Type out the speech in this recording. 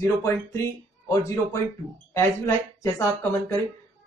0.3 और 0.2, as you like, जैसा आपका मन करे।